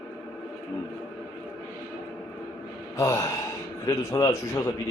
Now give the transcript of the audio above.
음. 아, 그래도 전화 주셔서 미리.